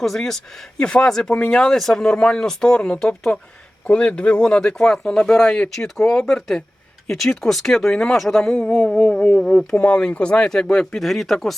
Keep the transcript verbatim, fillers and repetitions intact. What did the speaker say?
Зріс, і фази помінялися в нормальну сторону. Тобто, коли двигун адекватно набирає чітко оберти і чітко скидує, нема що там у-у-у-у помаленьку, знаєте, якби як підгріта.